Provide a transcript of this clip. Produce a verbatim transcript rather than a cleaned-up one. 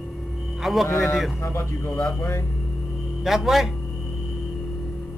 I'm working with you. Uh, How about you go that way? That way?